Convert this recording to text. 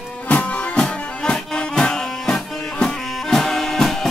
(no speech)